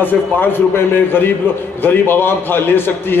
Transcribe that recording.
सिर्फ 5 रुपए में गरीब आवाम खा ले सकती है।